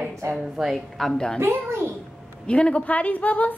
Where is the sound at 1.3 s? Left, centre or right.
Right.